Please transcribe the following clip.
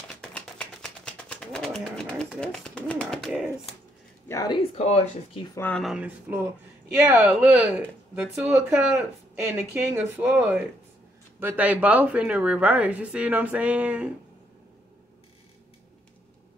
Lord have mercy. That's, I guess. Y'all, these cards just keep flying on this floor. Yeah, look. The Two of Cups and the King of Swords. But they both in the reverse. You see what I'm saying?